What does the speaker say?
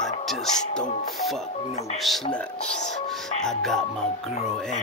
I just don't fuck no sluts. I got my girl.